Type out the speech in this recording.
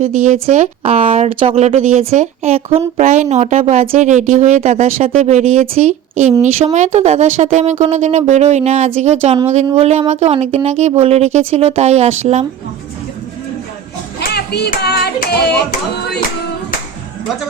দিয়েছে আর চকলেটও দিয়েছে। এখন প্রায় 9টা বাজে, রেডি হয়ে দাদার সাথে বেরিয়েছি। এমনি সময় তো দাদার সাথে আমি কোনোদিনও বেরোই না, আজকে জন্মদিন বলে আমাকে অনেকদিন আগেই বলে রেখেছিল, তাই আসলাম। Happy birthday to you.